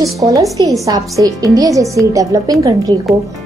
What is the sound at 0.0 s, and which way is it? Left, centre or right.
A woman's voice, centre.